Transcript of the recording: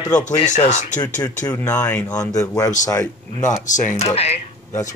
Capitol Police says 2229 on the website. Not saying that that's